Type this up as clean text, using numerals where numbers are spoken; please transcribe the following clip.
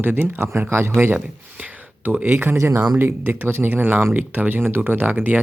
দিন, আপনার কাজ হয়ে যাবে। তো এইখানে যে নাম দেখতে পাচ্ছেন, এখানে নাম লিখতে হবে, যেখানে দুটো দাগ দেওয়া।